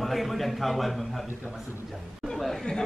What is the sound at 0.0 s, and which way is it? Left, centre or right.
A man's voice, centre.